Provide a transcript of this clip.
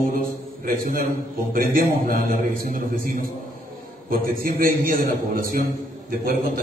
Reaccionaron, comprendemos la reacción de los vecinos, porque siempre hay miedo en la población de poder contagiar.